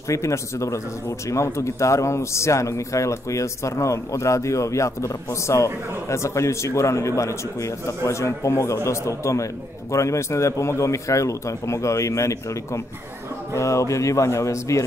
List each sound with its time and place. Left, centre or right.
0.1 s speech: left